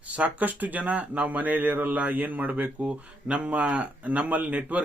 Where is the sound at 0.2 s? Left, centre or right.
Right.